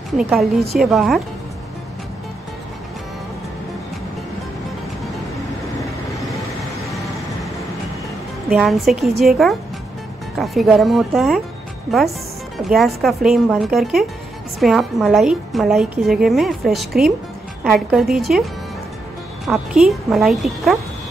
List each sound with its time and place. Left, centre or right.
0.2 s a woman's voice: centre
6.9 s vehicle: centre
8.5 s a woman's voice: centre